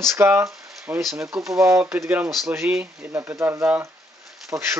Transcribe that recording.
Oni jsem nekupoval, 5 gramů složí, jedna petarda, fakt.